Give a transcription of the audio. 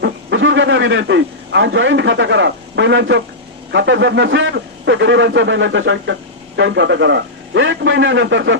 बुजुर्गांना विनंती, आज जॉईंट खाता करा. महिलांचं खातं जर नसेल तर गरिबांच्या महिलांचं जॉईंट खाता करा. एक महिन्यानंतरचा.